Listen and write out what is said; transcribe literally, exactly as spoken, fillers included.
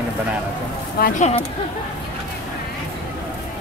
Banana. Banana.